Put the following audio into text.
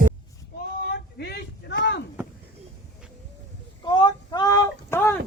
Scott Vishram. Scott Savdhaan.